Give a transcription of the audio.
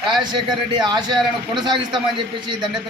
రాజశేఖర్ రెడ్డి ఆశయాలను కొనసాగిస్తామని చెప్పేసి దండేపల్లి.